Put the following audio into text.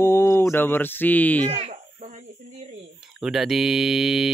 Udah bersih. Bang Haji sendiri. Udah di.